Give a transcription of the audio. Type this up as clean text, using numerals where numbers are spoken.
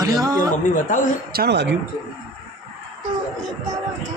Mummy બતાવે. ચાણ વાગ્યું?